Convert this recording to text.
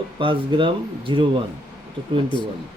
5 গ্রাম 01, এটা 21।